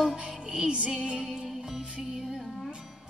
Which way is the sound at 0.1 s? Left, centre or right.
Right.